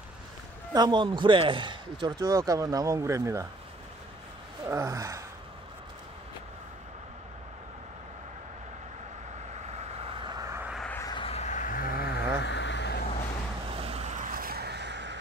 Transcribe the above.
남원구례 이쪽으로 쭉 가면 남원구례입니다.